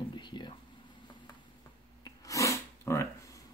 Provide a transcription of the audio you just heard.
Into here. All right.